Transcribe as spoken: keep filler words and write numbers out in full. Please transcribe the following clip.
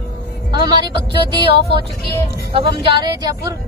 अब हमारी बकचोदी ऑफ हो चुकी है, अब हम जा रहे हैं जयपुर।